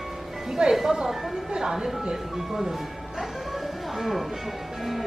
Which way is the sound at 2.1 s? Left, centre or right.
Centre.